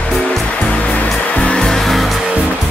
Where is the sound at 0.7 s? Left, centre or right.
Left.